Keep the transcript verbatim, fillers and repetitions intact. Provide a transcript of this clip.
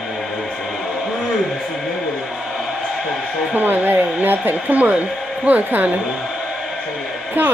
Come on, that ain't nothing. Come on. Come on, Connor. Come on.